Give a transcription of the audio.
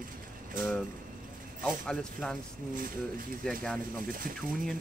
Auch alles Pflanzen, die sehr gerne genommen werden. Petunien.